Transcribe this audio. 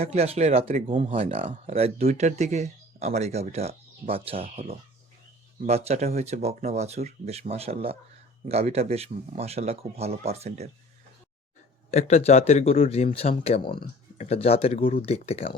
থাকলে আসলে রাত্রে ঘুম হয় না। রাত ২টার দিকে আমার এই গাভীটা বাচ্চা হলো। বাচ্চাটা হয়েছে বকনা বাছুর, বেশ মাশাল্লাহ। গাভীটা বেশ মাশাল্লাহ খুব ভালো পার্সেন্টের। একটা জাতের গরুর রিমছাম কেমন, একটা জাতের গরু দেখতে কেমন।